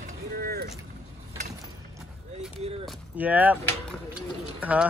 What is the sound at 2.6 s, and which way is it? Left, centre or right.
Speech, centre.